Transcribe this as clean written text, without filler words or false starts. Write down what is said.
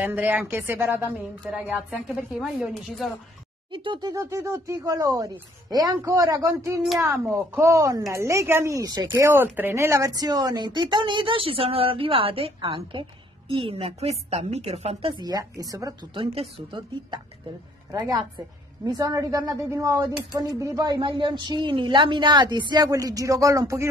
Prendere anche separatamente, ragazzi, anche perché i maglioni ci sono di tutti, tutti, tutti i colori. E ancora continuiamo con le camicie che oltre nella versione in tinta unita ci sono arrivate anche in questa microfantasia e soprattutto in tessuto di tactel. Ragazze, mi sono ritornate di nuovo disponibili poi i maglioncini laminati, sia quelli girocollo un pochino.